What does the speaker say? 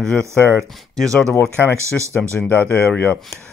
23rd. These are the volcanic systems in that area.